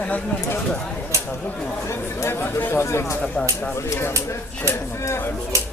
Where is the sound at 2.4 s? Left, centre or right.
Left.